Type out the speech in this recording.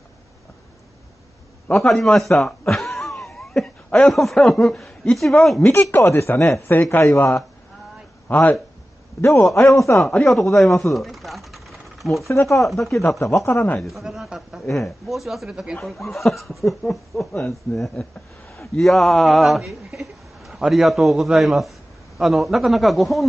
わかりました。綾野さん、一番右側でしたね、正解は。はい。でも、綾野さん、ありがとうございます。もう背中だけだったらわからないです。わからなかった。ええ。帽子忘れたけん、これ。そうなんですね。いやー、ありがとうございます。なかなかご本